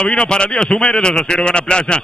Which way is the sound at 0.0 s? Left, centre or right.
Left.